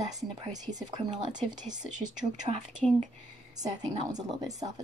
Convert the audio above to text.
Possessing the proceeds of criminal activities such as drug trafficking. So I think that one's a little bit self.